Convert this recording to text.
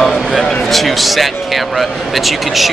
To set camera that you can shoot.